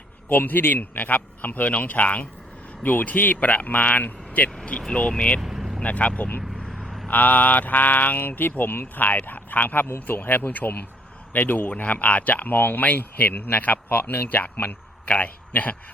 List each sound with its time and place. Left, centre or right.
0.3 s speech: left
5.4 s vehicle: centre
5.8 s speech: left
6.6 s vehicle: centre
7.1 s speech: left